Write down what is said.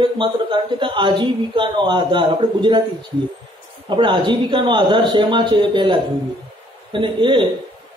એકમાત્ર કારણ છે કે આજીવિકાનો આધાર, આપણે ગુજરાતી છીએ, આપણે આજીવિકાનો આધાર શેમાં છે એ પહેલાં જોઈએ અને એ.